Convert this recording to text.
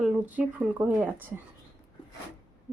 লুচি ফুলকো হয়ে আছে।